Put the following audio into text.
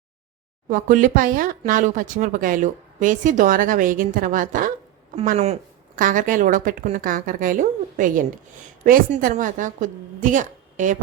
ఒక ఉల్లిపాయ, 4 పచ్చిమిరపకాయలు వేసి దోరగా వేగిన తర్వాత మనం కాకరకాయలు ఉడకపెట్టుకున్న కాకరకాయలు వేయండి. వేసిన తర్వాత కొద్దిగా.